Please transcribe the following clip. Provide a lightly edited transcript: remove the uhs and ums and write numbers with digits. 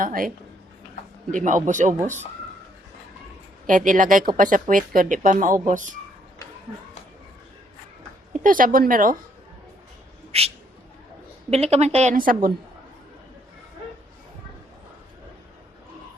Ay, hindi maubos-ubos. Kahit ilagay ko pa sa puwit ko, di pa maubos. Ito, sabon mero. Shh! Bili ka man kaya ng sabon.